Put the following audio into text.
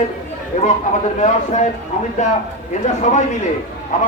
এবং আমাদের মেয়র সাহেব অমিত দা, এরা সবাই মিলে।